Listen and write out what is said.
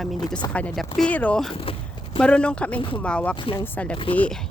Dito sa Canada. Pero marunong kaming humawak ng salapi.